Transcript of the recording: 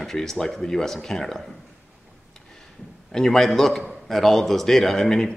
Countries like the US and Canada. And you might look at all of those data, and many